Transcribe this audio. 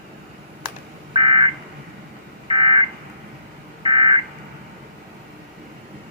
(no speech)